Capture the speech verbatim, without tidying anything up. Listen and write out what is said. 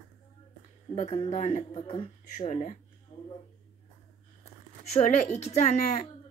Bakın, daha net bakın. Şöyle. Şöyle iki tane.